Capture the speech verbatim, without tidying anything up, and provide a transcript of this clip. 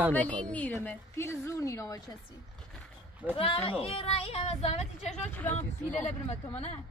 ولی نیرمه پیل زور نیرم کسی. رأی رأی همه زحمتی چشا چی به هم پیله لبرمه تو نه.